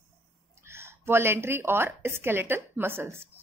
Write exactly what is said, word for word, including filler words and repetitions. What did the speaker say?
Voluntary or skeletal muscles.